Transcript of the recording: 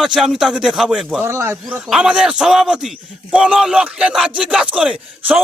আছে, আমি তাকে দেখাবো একবার। আমাদের সভাপতি কোন লোককে না জিজ্ঞাসা করে।